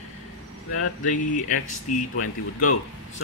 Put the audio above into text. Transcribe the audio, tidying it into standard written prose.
that the XT20 would go.